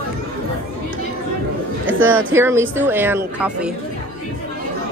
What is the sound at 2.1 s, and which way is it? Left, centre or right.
Speech, right.